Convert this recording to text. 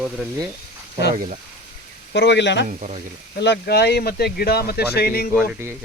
ಅದರಲ್ಲಿ ಪರವಾಗಿಲ್ಲ. ಪರವಾಗಿಲ್ಲ ಅಣ್ಣ? ಪರವಾಗಿಲ್ಲ. ಎಲ್ಲ ಕಾಯಿ ಮತ್ತೆ ಗಿಡ ಮತ್ತೆ ಶೈನಿಂಗು. ಕ್ವಾಲಿಟಿ.